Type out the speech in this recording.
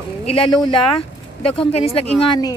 Ila lola, daghan kani sila ingani.